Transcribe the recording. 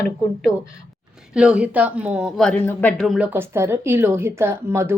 అనుకుంటూ లోహిత వరుణ్ బెడ్రూమ్లోకి వస్తారు. ఈ లోహిత మధు.